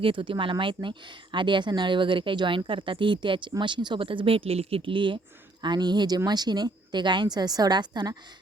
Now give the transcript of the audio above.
घेत होती मला माहीत नाही. आधी असं नळे वगैरे काही जॉईन करतात. ही त्याच मशीनसोबतच भेटलेली किटली आहे. आणि हे जे मशीन आहे ते गायींचं सड असतं ना.